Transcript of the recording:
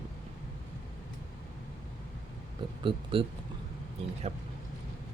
ปึ๊บปึ๊บปึ๊บ นี่นะครับ